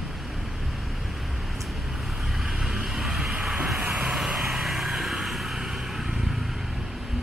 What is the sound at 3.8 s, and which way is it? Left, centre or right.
Vehicle, right.